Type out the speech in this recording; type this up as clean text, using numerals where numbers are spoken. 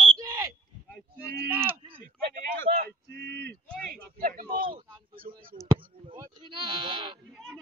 Second ball.